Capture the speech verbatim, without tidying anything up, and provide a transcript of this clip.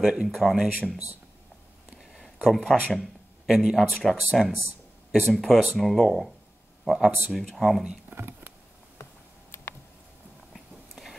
Incarnations. Compassion, in the abstract sense, is impersonal law or absolute harmony.